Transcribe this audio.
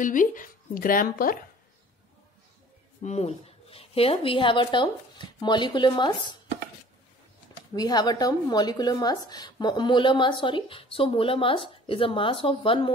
Will be gram per mole. Here we have a term molecular mass. We have a term molecular mass, molar mass, sorry. So molar mass is a mass of 1 mole.